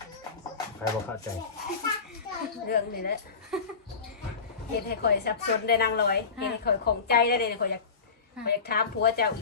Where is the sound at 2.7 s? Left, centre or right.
Left.